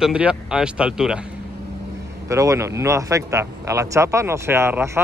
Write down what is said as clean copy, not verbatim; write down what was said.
Tendría a esta altura. Pero bueno, no afecta a la chapa, no se ha rajado.